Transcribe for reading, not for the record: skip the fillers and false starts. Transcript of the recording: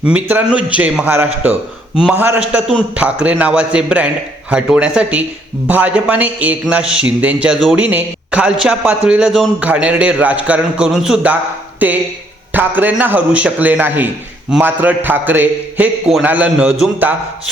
मित्रांनो, जय महाराष्ट्र. महाराष्ट्रातून ठाकरे नावाचे ब्रँड हटवण्यासाठी भाजपाने एकनाथ शिंदेच्या जोडीने खालच्या पातळीला जाऊन घाणेरडे राजकारण करून सुद्धा ते ठाकरेंना हरू शकले नाही. मात्र ठाकरे हे कोणाला न जुमता.